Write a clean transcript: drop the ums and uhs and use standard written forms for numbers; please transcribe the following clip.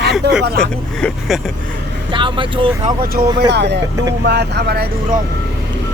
เตอร์วันหลัง จะเอามาโชว์เขาก็โชว์ไม่ได้เลยดูมาทำอะไรดูร่อง